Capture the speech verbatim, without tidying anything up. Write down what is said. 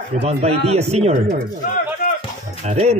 Rebound by Diaz Senior Rin.